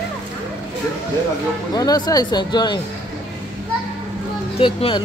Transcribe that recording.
Vanessa is enjoying. Take me.